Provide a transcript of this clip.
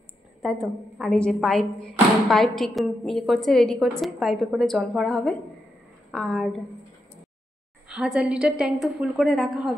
তাই তো। আর এই যে পাইপ ঠিক ইয়ে করছে, রেডি করছে, পাইপে করে জল ভরা হবে। আর 1000 লিটার ট্যাঙ্ক তো ফুল করে রাখা হবে।